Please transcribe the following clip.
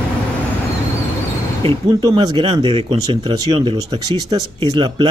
El punto más grande de concentración de los taxistas es la Plaza.